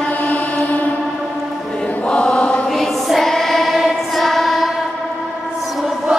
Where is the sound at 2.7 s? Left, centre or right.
Centre.